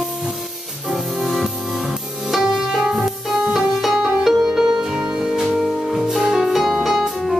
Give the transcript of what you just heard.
(no speech)